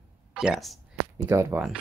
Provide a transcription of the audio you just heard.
Yes, we got one.